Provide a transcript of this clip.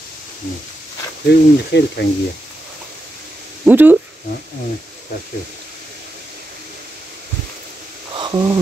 اون خیلی تنگیه. او دور؟ آه. خب.